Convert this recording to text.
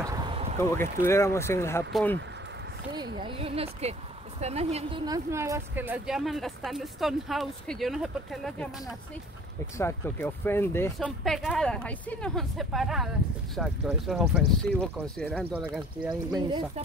Como que estuviéramos en el Japón. Sí, hay unas que están haciendo unas nuevas que las llaman las Tall Stone House, que yo no sé por qué las llaman así. Exacto, que ofende. Son pegadas, ahí sí no son separadas. Exacto, eso es ofensivo considerando la cantidad inmensa. Mira esta.